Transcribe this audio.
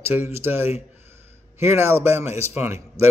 Tuesday. Here in Alabama, it's funny. They